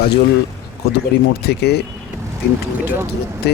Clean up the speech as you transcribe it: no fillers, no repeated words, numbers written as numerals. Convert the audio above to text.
গাজল কদুবাড়ি মোড় থেকে 3 কিলোমিটার দূরত্বে।